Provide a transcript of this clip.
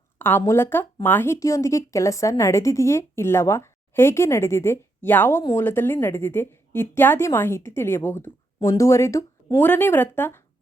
ಆ ಮೂಲಕ ಮಾಹಿತಿಯೊಂದಿಗೆ ಕೆಲಸ ನಡೆದಿದೆಯೇ ಇಲ್ಲವಾ, ಹೇಗೆ ನಡೆದಿದೆ, ಯಾವ ಮೂಲದಲ್ಲಿ ನಡೆದಿದೆ ಇತ್ಯಾದಿ ಮಾಹಿತಿ ತಿಳಿಯಬಹುದು. ಮುಂದುವರೆದು ಮೂರನೇ ವೃತ್ತ.